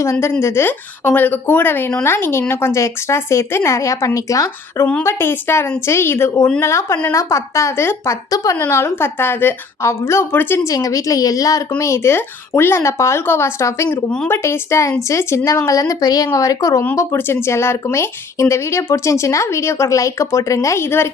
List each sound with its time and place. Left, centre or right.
0.0 s a woman's voice: left
5.0 s a woman's voice: left
8.7 s a woman's voice: left
10.7 s a woman's voice: left
11.8 s a woman's voice: left
16.9 s a woman's voice: left